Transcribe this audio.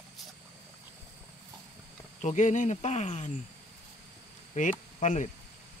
Toge ne pan. Rit, pan Rit.